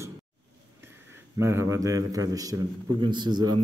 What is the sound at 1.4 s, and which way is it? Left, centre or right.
A man's voice, centre.